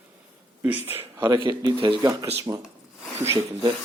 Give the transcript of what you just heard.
Üst hareketli tezgah kısmı şu şekilde.